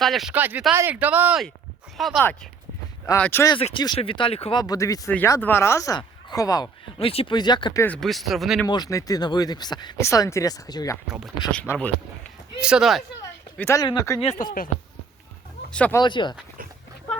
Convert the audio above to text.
Віталік шукать, Віталік, давай! Ховать! А чого я захотів, щоб Віталік ховав, бо дивіться, я два рази ховав. Ну і типу, я капець быстро, вони не можуть знайти на видних місцях. Мені стало інтересно, хотів я попробувати. Ну що ж, нормально. Все, давай. Віталік наконец-то спрятал. Все, полетіло.